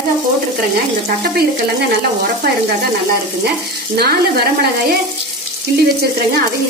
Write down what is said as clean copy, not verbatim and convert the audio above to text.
போட்டிருக்கிறேங்க. இந்த தட்டைப்பயிறு இருக்குல்லங்க, நல்லா உரப்பா இருந்தா தான் நல்லா இருக்குங்க. 4 வரமிளகாய கிள்ளி வச்சிருக்கிறேங்க, அதையும்.